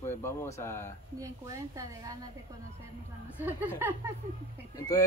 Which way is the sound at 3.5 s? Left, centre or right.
Centre.